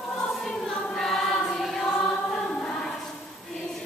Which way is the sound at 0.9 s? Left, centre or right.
Centre.